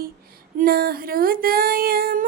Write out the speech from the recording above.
నా హృదయము.